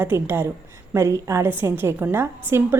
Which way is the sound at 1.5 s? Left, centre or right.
Right.